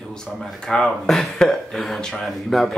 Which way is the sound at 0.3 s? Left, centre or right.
Centre.